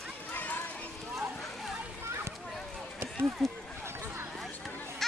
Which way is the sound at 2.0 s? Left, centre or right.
Right.